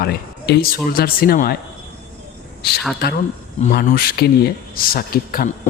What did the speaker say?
এই সোলজার সিনেমায় সাধারণ মানুষকে নিয়ে শাকিব খান।